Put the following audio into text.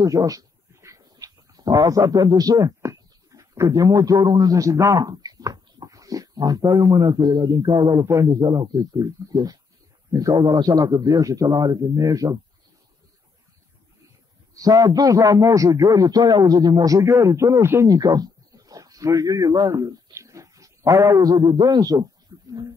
Și așa. Asta pentru ce? Că de multe ori unul zice, da, am stat eu în mănăstire, dar din cauza lui Părinte ăla, din cauza la aceala că bea și ceala are femeie și ala. S-a dus la Moșul Gheorghe, tu ai auzit de Moșul Gheorghe, tu nu știi nimic. Moșul Gheorghe Lazăr. Ai auzit de dânsul?